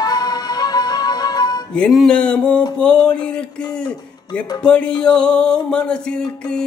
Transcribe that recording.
என்னமோ போலிருக்கு, எப்படியோ மனசிருக்கு.